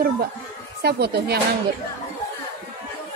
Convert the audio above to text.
Bah. Siapa tu yang nganggur?